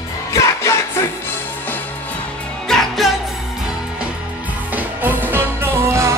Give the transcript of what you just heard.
Get. Oh no.